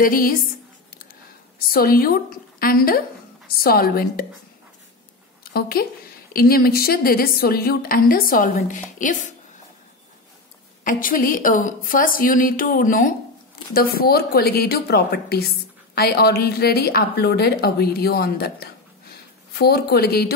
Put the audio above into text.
There is solute and solvent. Okay, in a mixture there is solute and a solvent. If actually first you need to know the four colligative properties. I already uploaded a video on that. Four colligative